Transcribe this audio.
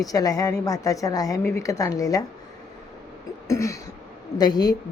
लाह्या आणि भाताच्या लाह्या मी विकत आणलेल्या. दही.